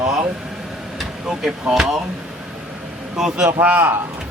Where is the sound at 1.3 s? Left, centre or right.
Centre.